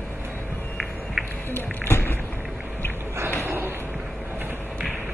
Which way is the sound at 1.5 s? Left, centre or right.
Left.